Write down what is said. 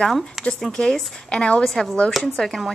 Gum, just in case, and I always have lotion so I can